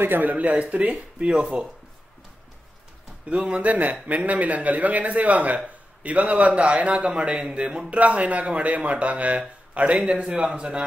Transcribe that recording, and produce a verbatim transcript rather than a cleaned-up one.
அமிலம் இல்லையா, H three P O four. இதுவும் வந்து என்ன மென்னமிலங்கள். இவங்க என்ன செய்வாங்க? இவங்க வந்து அயனாக்கம் அடைந்து முற்றாக அயனாக்கம் அடைய மாட்டாங்க. அடைந்து என்ன செய்வாங்க சொன்னா